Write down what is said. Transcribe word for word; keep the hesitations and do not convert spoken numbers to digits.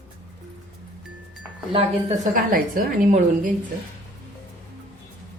लागेल तसं घालायचं आणि मळून घ्यायचं.